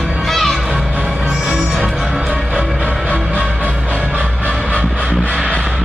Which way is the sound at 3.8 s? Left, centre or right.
Centre.